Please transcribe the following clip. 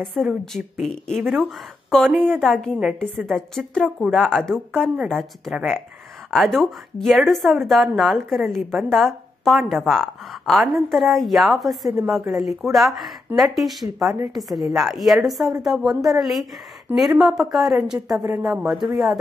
ಹೆಸರು ಜಿಪ್ಪಿ. ಇವರು ಕೊನೆಯದಾಗಿ ನಟಿಸಿದ ಚಿತ್ರ ಕೂಡ ಅದು ಕನ್ನಡ ಚಿತ್ರವೇ. ಅದು 2004ರಲ್ಲಿ ಬಂದ ಪಾಂಡವ. ಆನಂತರ ಯಾವ ಸಿನಿಮಾಗಳಲ್ಲಿ ಕೂಡ ನಟಿ ಶಿಲ್ಪಾ ನಟಿಸಲಿಲ್ಲ. 2001ರಲ್ಲಿ ನಿರ್ಮಾಪಕ ರಂಜಿತ್ ಅವರನ್ನ ಮದುವೆಯಾದ.